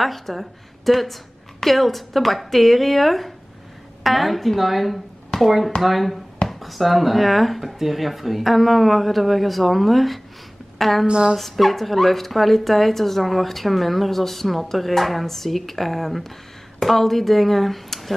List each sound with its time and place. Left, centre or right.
0.0 s speech: centre
5.3 s a sound: left
5.8 s speech: centre
11.1 s speech: right
11.3 s speech: centre